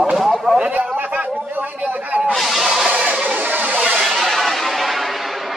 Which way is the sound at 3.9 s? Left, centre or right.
Centre.